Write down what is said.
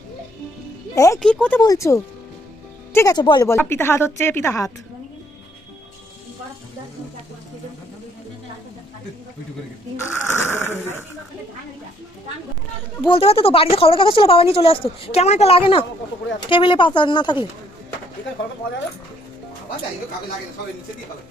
এই কি কথা বলছো? ঠিক আছে বল বল। পিতা হাত হচ্ছে, পিতা হাত। বলতে পারতো তো, বাড়িতে খবর কাগজ ছিল, বাবা নিয়ে চলে আসতো। কেমন একটা লাগে না টেবিলে পাতা না থাকলে।